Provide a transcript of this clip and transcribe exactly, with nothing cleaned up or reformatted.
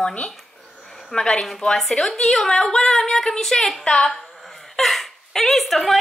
Magari mi può essere, oddio, ma è uguale alla mia camicetta! Hai visto?